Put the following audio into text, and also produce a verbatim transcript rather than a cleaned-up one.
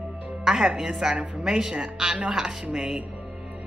I have inside information. I know how she made.